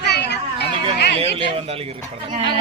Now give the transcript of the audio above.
అందుకే లేవు లేవు అని అలిగిర్రు ఇప్పటిదాకా.